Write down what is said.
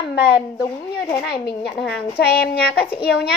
Mềm đúng như thế này mình nhận hàng cho em nha các chị yêu nhá.